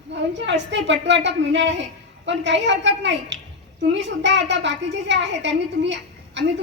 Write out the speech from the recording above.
भाऊंच्या हस्ते पट्टवाटप मिळणार आहे. पण काही हरकत नाही, तुम्ही सुद्धा आता बाकीचे जे आहे त्यांनी तुम्ही आम्ही.